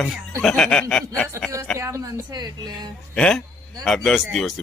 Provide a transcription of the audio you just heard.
10 દિવસથી આમનામ છે એટલે. હે, હા, 10 દિવસ.